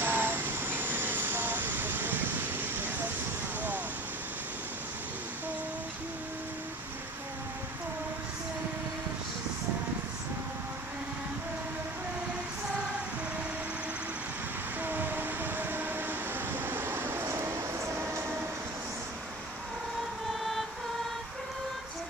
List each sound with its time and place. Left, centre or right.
0.0 s vehicle: right
14.8 s train: right